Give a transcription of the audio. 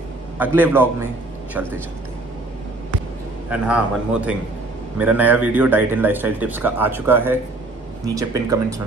अगले व्लॉग में। चलते चलते। एंड हाँ, one more thing, मेरा नया video diet and lifestyle tips का आ चुका है, नीचे पिन कमेंट्स में।